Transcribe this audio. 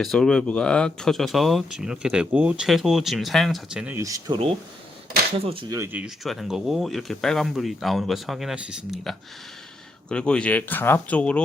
솔밸브가 켜져서 지금 이렇게 되고, 최소 지금 사양 자체는 60초로 최소 주기로 이제 60초가 된 거고, 이렇게 빨간불이 나오는 것을 확인할 수 있습니다. 그리고 이제 강압 쪽으로.